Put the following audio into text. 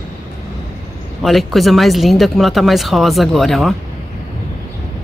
Olha que coisa mais linda, como ela tá mais rosa agora, ó.